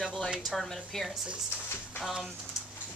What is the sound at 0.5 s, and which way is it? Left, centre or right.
Speech, centre.